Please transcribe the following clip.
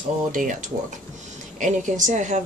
All day at work. And you can see I have